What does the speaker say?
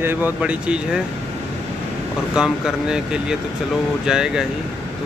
यही बहुत बड़ी चीज़ है और काम करने के लिए तो चलो वो जाएगा ही। तो।